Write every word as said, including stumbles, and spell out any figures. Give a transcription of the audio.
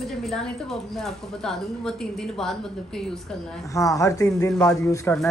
मुझे मिला नहीं तो वो मैं आपको बता दूंगी, वो तीन दिन बाद मतलब कि यूज करना है। हाँ, हर तीन दिन बाद यूज़ करना है।